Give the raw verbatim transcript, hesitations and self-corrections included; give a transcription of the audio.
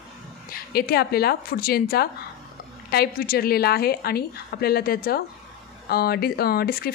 येथे आपल्याला food चेनचा type विचारलेला आहे आणि आपल्याला त्याचं डि डिस्क्रिप्शन.